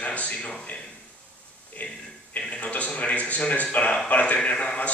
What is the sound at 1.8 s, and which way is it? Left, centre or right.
Speech, left.